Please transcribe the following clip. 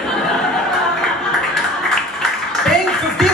Paying 15